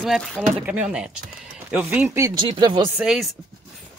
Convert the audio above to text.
Não é pra falar da caminhonete. Eu vim pedir pra vocês.